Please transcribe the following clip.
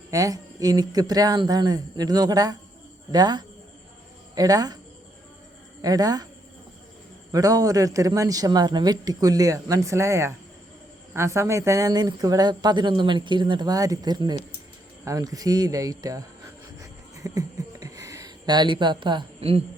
എനിക്ക് പ്രാന്താണ്. ഇങ്ങോട്ട് നോക്കടാ. ഡാ, എടാ എടാ, ഇവിടെ ഓരോരുത്തർ മനുഷ്യന്മാരനെ വെട്ടിക്കൊല്ലുക, മനസ്സിലായ? ആ സമയത്താണ് ഞാൻ നിനക്ക് ഇവിടെ 11 മണിക്ക് ഇരുന്നിട്ട് വാരി തരുന്നത്. അവനക്ക് ഫീലായിട്ടാ. ലാലി പാപ്പ.